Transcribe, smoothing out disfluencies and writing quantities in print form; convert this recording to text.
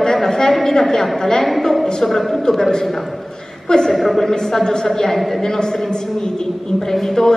Terra fervida che ha talento e soprattutto operosità. Questo è proprio il messaggio sapiente dei nostri insigniti, imprenditori,